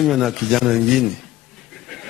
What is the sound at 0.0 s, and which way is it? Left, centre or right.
Speech, centre.